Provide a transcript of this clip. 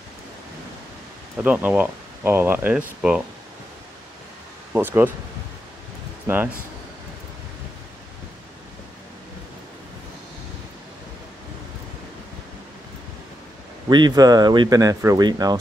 I don't know what all that is, but looks good. It's nice. We've been here for a week now,